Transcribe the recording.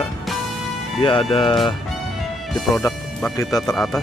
Dia ada di produk Makita teratas.